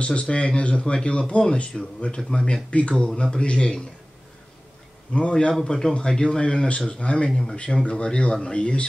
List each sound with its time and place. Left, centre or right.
0.0 s speech: left
5.1 s speech: left
7.2 s speech: centre
7.5 s speech: left